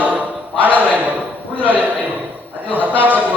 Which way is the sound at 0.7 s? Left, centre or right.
Right.